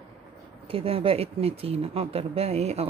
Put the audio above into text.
كده بقت متينة. أقدر بقى إيه.